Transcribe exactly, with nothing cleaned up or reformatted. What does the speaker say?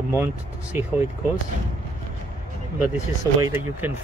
Month to see how it goes. But this is a way that you can.